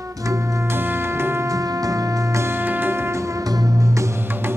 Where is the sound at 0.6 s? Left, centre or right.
Right.